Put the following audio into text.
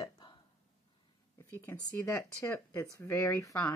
If you can see that tip, it's very fine.